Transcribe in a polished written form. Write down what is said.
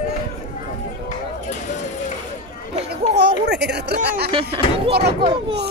Nikwo khurera. Korokoro.